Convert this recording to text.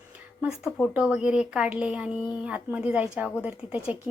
मस्त फोटो वगैरे काढले आणि आतमध्ये जायच्या अगोदर तिथं चेकिंग.